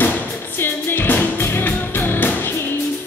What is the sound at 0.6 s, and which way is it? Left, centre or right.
Music, left.